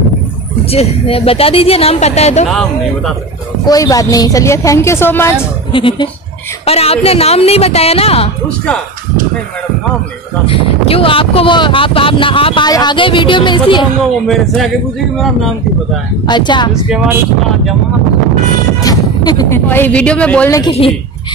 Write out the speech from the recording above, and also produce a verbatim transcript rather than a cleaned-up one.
बता दीजिए नाम पता है तो। नाम नहीं बता सकता। कोई बात नहीं, चलिए thank you so much. पर आपने नाम नहीं बताया ना उसका। नहीं मैडम, नाम नहीं बता सकता। क्यों आपको वो आप आप ना आप आ, आ गए वीडियो में इसलिए। वो मेरे से आगे पूछेगी मेरा नाम क्यों बताया। अच्छा, उसके बाद उसका जमाना वही वीडियो में बोलने के लिए।